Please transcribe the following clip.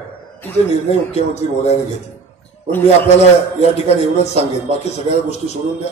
की जे निर्णय मुख्यमंत्री महोदयांनी घेतले. पण मी आपल्याला या ठिकाणी एवढंच सांगेन, बाकी सगळ्या गोष्टी सोडून द्या.